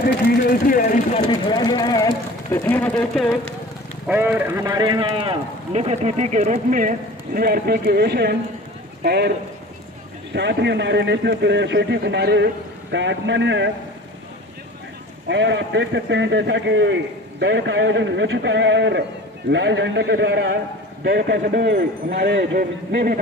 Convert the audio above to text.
की गई थी और इस बार भी किया गया है। तो जी हाँ दोस्तों, और हमारे यहाँ मुख्य अतिथि के रूप में सीआरपी के एशियन और साथ ही हमारे नेशनल प्लेयर स्वीटी कुमारी का आगमन है। और आप देख सकते हैं जैसा कि दौड़ का आयोजन हो चुका है और लाल झंडे के द्वारा दौड़ का सभी हमारे जो जितने भी।